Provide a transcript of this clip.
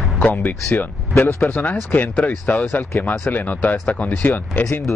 Convicción. De los personajes que he entrevistado es al que más se le nota esta condición. Es indudable.